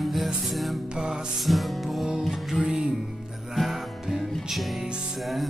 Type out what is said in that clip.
This impossible dream that I've been chasing.